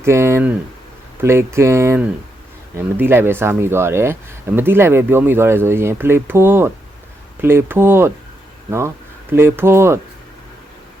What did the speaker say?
Can play can မတိလိုက်ပဲစားမိသွားတယ်မတိလိုက်ပဲပြောမိသွားတယ်ဆိုရင် play put play put နော် play put။